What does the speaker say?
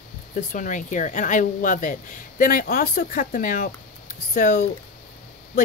This one right here, and I love it. Then I also cut them out so, like,